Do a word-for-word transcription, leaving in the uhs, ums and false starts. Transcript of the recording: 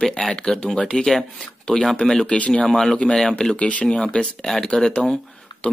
पे ऐड कर दूंगा, ठीक है। तो यहाँ पे मैं लोकेशन यहाँ मान लो कि मैं यहाँ पे लोकेशन यहाँ पे ऐड कर देता हूँ। तो।